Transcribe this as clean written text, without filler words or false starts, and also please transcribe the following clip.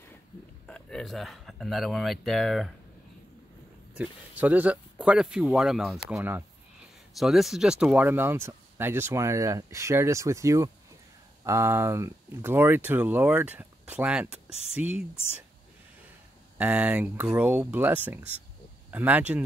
There's another one right there. So there's quite a few watermelons going on. So this is just the watermelons. I just wanted to share this with you. Glory to the Lord. Plant seeds and grow blessings. Imagine.